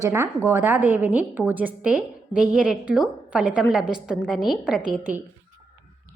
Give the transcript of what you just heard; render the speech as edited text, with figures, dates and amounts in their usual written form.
గోదాదేవిని పూజిస్తే 1000 రెట్లు ఫలితం లభిస్తుందని ప్రతీతి.